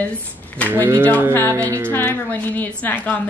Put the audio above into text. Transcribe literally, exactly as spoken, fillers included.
When you don't have any time or when you need a snack on the